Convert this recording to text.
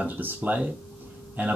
To display, and I've